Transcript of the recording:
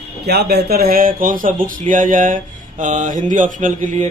क्या बेहतर है, कौन सा बुक्स लिया जाए हिंदी ऑप्शनल के लिए।